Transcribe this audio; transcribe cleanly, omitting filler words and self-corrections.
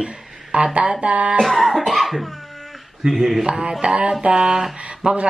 Patata. Patata. Vamos a